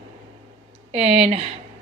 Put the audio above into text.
And